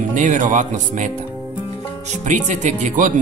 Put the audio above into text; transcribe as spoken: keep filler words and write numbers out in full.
Nevjerovatno smeta. Špricajte gdje god.